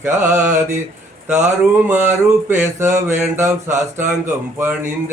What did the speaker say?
காதி தாறுமாறு பேச வேண்டாம் சாஷ்டாங்கம் பணிந்த.